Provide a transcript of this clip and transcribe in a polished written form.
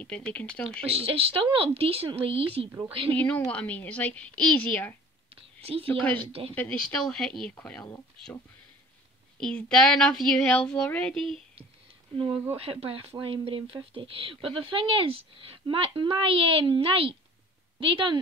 But they can still shoot you. It's still not decently easy, broken. You know what I mean. It's like easier. It's easier. Because, but they still hit you quite a lot. So he's down a few health already. No, I got hit by a flying brain 50. But the thing is, my knight, they done.